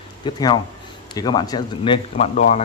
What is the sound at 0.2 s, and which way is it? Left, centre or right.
Speech, centre.